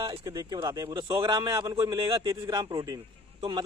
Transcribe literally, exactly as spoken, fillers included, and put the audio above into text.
इसके देख के बताते हैं पूरा। सौ ग्राम में अपन को मिलेगा तैंतीस ग्राम प्रोटीन। तो मतलब।